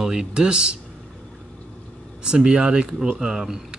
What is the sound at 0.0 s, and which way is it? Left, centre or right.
Speech, centre.